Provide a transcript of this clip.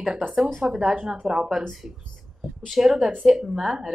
Hidratação e suavidade natural para os fios. O cheiro deve ser maravilhoso.